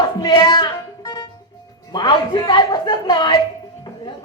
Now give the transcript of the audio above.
बसल्या मावशी काय बसत नाही.